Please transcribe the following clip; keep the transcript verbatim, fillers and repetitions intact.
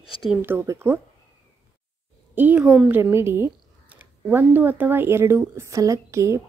Steam ತೊಗೋಬೇಕು. ಈ home remedy ಒಂದು ಅಥವಾ ಎರಡು ಸಲಕ್ಕೆ.